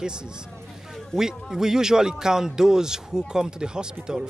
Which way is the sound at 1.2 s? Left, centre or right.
Centre.